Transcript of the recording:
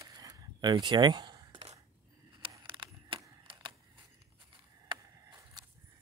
Okay.